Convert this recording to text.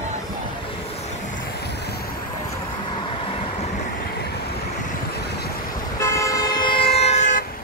(no speech)